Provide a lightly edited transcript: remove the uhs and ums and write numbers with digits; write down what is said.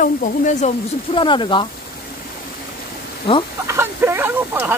먹으면서 무슨 풀 하나를 가? 어? 배가 고파.